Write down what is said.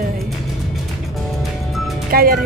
Calle.